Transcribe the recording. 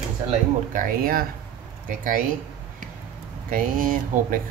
Mình sẽ lấy một cái hộp này.